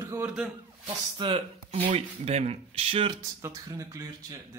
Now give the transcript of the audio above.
Geworden. Past mooi bij mijn shirt, dat groene kleurtje.